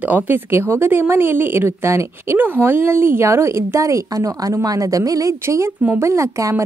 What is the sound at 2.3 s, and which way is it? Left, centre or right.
Speech, right.